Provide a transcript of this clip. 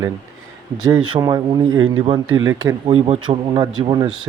যেই সময় উনি এই নিবন্ধটি লেখেন, ওই বছর ওনার জীবনের।